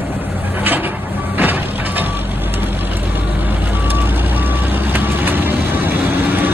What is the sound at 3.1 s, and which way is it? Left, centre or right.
Reversing beeps, right.